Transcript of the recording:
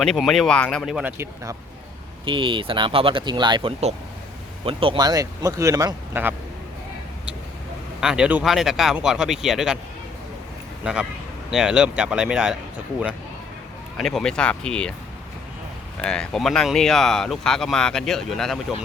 วันนี้ผมไม่ได้วางนะวันนี้วันอาทิตย์นะครับ ที่สนามพระวัดกระทิงลายฝนตก ฝนตกมาตั้งแต่เมื่อคืนนะมั้งนะครับ อ่ะเดี๋ยวดูผ้าในตะกร้าผมก่อนค่อยไปเขี่ยด้วยกัน นะครับเนี่ยเริ่มจับอะไรไม่ได้แล้วสักครู่นะ อันนี้ผมไม่ทราบที่นะ ผมมานั่งนี่ก็ลูกค้าก็มากันเยอะอยู่นะท่านผู้ชม